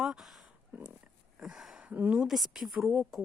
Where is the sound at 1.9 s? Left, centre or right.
Right.